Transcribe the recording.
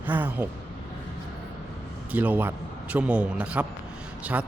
56 กิโลวัตต์ชั่วโมงนะครับ ชาร์จ